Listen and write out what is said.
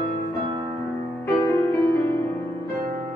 (no speech)